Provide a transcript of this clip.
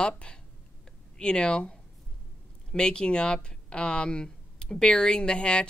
Up, you know, making up, burying the hatchet.